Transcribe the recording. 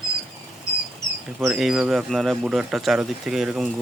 এরপর এইভাবে আপনারা বুডারটা চারিদিক থেকে এরকম।